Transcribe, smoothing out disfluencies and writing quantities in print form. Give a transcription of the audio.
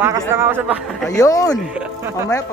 Pakas lang ako sa bahay. Ayun! Mamaya.